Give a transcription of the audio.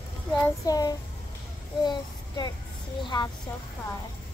Those are the skirts we have so far.